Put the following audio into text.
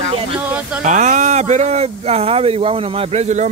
No, solo Ah, pero, ajá, averiguamos nomás el precio. Luego.